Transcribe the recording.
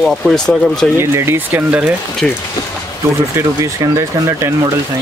तो आपको इस तरह का भी चाहिए। ये लेडीज़ के अंदर है, ठीक, 250 रुपीज़ के अंदर। इसके अंदर 10 मॉडल्स।